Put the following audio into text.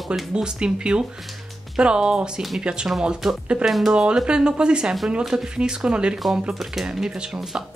Quel boost in più. Però sì, mi piacciono molto. Le prendo quasi sempre, ogni volta che finiscono le ricompro perché mi piacciono un sacco.